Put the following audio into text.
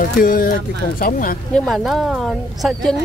Chưa còn sống mà. Nhưng mà nó sao chín.